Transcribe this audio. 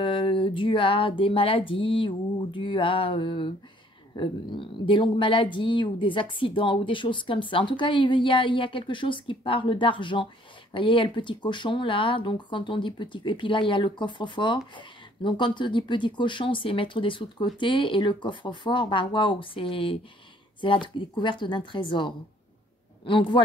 dû à des maladies ou dû à des longues maladies ou des accidents ou des choses comme ça. En tout cas, il y a quelque chose qui parle d'argent. Vous voyez, il y a le petit cochon là, donc quand on dit petit... Et puis là, il y a le coffre-fort. Donc quand on dit petit cochon, c'est mettre des sous de côté. Et le coffre-fort, bah waouh, c'est la découverte d'un trésor. Donc voilà.